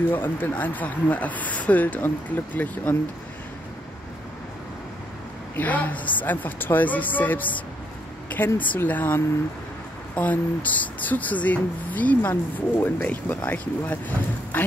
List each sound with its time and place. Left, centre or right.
0.1 s speech: left
5.6 s speech: centre